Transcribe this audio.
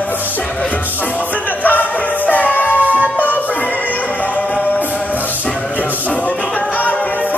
I said that I can stand the rain. You know that I can.